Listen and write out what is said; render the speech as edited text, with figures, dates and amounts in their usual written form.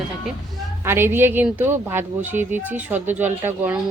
থাকে। আর এদিকে কিন্তু ভাত বসিয়ে দিয়েছি, সদ্য জলটা গরম।